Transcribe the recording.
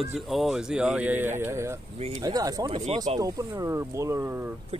Oh, is he? Oh, yeah. Really I found the first opener bowler. Pretty.